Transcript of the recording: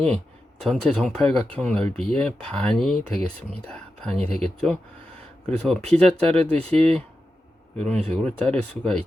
전체 정팔각형 넓이의 반이 되겠습니다. 반이 되겠죠. 그래서 피자 자르듯이 이런 식으로 자를 수가 있죠.